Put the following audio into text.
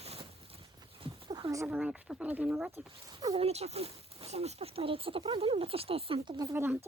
Похожа була, як в попередньому лоті. Але вони часом чимось повторюються, це правда? Ну, бо це ж ТСМ, тут без варіантів.